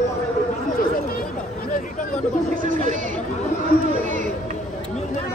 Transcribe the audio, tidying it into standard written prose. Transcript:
हामीले रिटर्न गर्नुपर्छ।